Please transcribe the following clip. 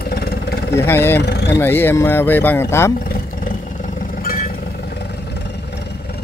Thì hai em này với em V3800.